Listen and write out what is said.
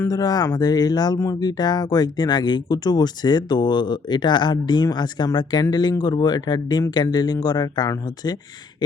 বন্ধুরা, আমাদের এই লাল মুরগিটা কয়েকদিন আগেই কুচো বসছে। তো এটা আর ডিম আজকে আমরা ক্যান্ডেলিং করব। এটা ডিম ক্যান্ডেলিং করার কারণ হচ্ছে।